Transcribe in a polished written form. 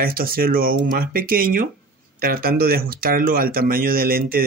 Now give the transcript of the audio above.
Esto hacerlo aún más pequeño, tratando de ajustarlo al tamaño del lente.